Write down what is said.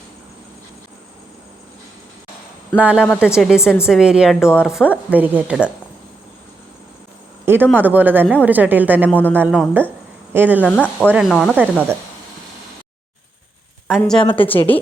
നാലാമത്തെ ചെടി സെൻസിവേരിയ dwarf variegated. ഇതും അതുപോലെ തന്നെ ഒരു ചട്ടിയിൽ തന്നെ 3-4 ഉണ്ട്. ഇതിൽ നിന്ന് ഒരെണ്ണമാണ് തരുന്നത്. അഞ്ചാമത്തെ ചെടി.